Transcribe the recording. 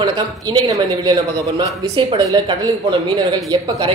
வணக்கம். இன்னைக்கு நம்ம இந்த வீடியோல பார்க்க போறோம்னா, விசைப்படகுல கடலுக்கு போன மீனவர்கள் எப்ப கரை